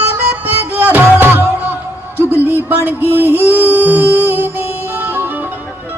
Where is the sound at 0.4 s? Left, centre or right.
Right.